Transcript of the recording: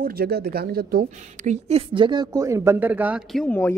और जगह दिखाना चाहता हूँ कि इस जगह को बंदरगाह क्यों मुअय्यन।